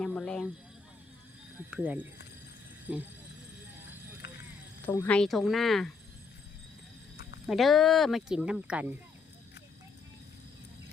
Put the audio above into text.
ยามมื้อแลง เพื่อน นี่ ท่งไฮ่ท่งนา มาเด้อ มากินนำกัน